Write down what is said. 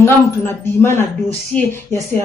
Nga mutu nabima na dossier ya.